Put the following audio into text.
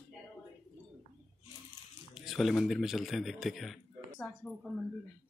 इस वाले मंदिर में चलते हैं, देखते क्या है। सास बहू का मंदिर है।